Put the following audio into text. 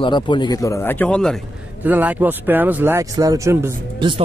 Polni ketaveradi. Akaxonlar, sizdan like bosib qo'yamiz. Like sizlar uchun biz.